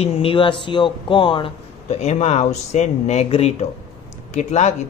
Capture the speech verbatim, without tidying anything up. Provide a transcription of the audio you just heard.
નિવાસીઓ કોણ? તો એમાં આવશે નેગ્રીટો. કેટલાક.